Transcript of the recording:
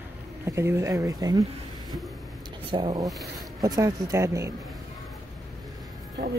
Like I do with everything. So, what size does Dad need? Probably.